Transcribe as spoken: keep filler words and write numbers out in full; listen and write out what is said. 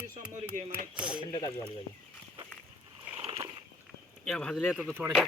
समोर घे माहित. अखंड काजू आली पाहिजे. या भाजल्या आता थोड्याशा.